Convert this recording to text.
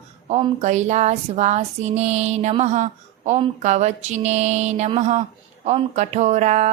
ઓમ કૈલાસવાસિને નમઃ. ઓમ કવચિને નમઃ. ઓમ કઠોરા.